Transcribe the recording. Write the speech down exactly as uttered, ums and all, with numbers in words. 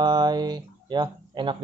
Ya, enak.